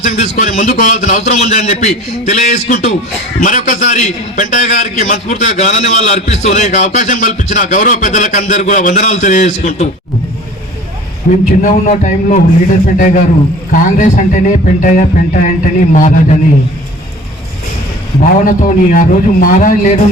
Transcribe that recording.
తీసుకొని ముందుకు పోవాల్సిన అవసరం ఉంది అని చెప్పి తెలియజేసుకుంటూ మరొకసారి పెంటయ్య గారికి మనస్ఫూర్తిగా ఘన నివాళులు అర్పిస్తూ నీకు అవకాశం కల్పించిన గౌరవ పెద్దలకు అందరూ కూడా వందనాలు తెలియజేసుకుంటూ, మేము చిన్న ఉన్న టైంలో లీడర్ పెంటయ్య గారు కాంగ్రెస్ అంటేనే పెంటయ్య, పెంటయ్య అంటేనే మహారాజ్ అని భావనతోని ఆ రోజు మహారాజ్ లేడు.